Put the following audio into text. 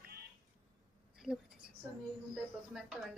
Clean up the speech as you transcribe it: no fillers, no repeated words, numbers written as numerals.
So আমি এই রুমটায় প্রথমে একটা।